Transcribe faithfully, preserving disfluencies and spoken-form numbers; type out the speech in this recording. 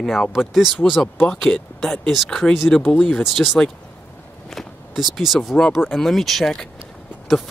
Now, but this was a bucket. That is crazy to believe. It's just like this piece of rubber, and let me check the